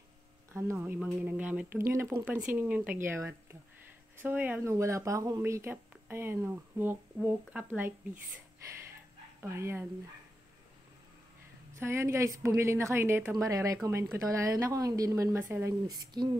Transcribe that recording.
Ano, ibang ginagamit. Huwag nyo na pong pansinin yung tagyawat ko. So, ayan, no, wala pa akong makeup. Ayan, no, woke up like this. O, ayan. So, ayan guys, bumili na kayo nito. Marerecommend ko to. Lalo na kung hindi naman maselan yung skin.